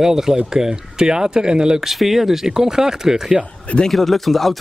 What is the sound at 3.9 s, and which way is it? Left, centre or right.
Speech, centre.